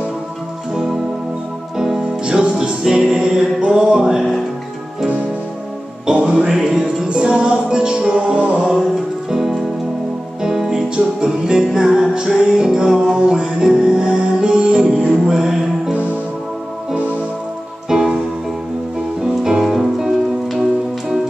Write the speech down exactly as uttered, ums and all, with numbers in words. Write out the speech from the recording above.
Just a city boy, born and raised in South Detroit. He took the midnight train going anywhere.